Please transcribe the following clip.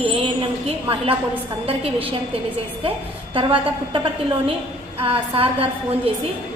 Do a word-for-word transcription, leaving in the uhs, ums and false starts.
ఏఎన్ఎంకి, మహిళా పోలీసుకి అందరికీ విషయం తెలియజేస్తే, తర్వాత పుట్టపర్తిలోని ఆ, సార్ గారు ఫోన్ చేసి.